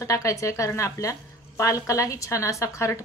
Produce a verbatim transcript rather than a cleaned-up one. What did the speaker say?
टाकायचं आहे, कारण आपल्या पालकालाही छान असा खारट.